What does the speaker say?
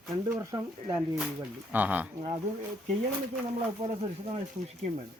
2 വർഷം ലാൻഡ് ചെയ്യും ഈ വള്ളി. അത് ചെയ്യണമെന്ന് വെച്ചാൽ നമ്മൾ അതുപോലെ സുരക്ഷിതമായി സൂക്ഷിക്കുകയും വേണം.